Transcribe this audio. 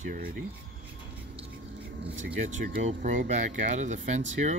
Security. And to get your GoPro back out of the FenceHero,